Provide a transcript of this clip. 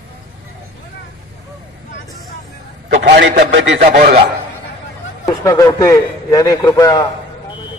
तुफानी तब्येतीचा पोरगा. कृष्ण गवते यांनी कृपया.